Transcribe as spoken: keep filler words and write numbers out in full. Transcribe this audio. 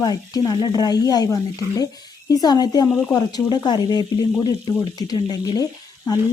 വറ്റി നല്ല ഡ്രൈ ആയി വന്നിട്ടുണ്ട്. ഈ സമയത്ത് നമുക്ക് കുറച്ചുകൂടെ കറിവേപ്പിലയും കൂടി ഇട്ട് കൊടുത്തിട്ടുണ്ടെങ്കിൽ നല്ല.